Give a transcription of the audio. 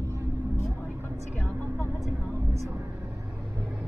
어, 아이 깜짝이야. 빵빵하지 마. 무서워.